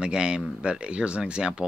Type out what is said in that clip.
The game, but here's an example.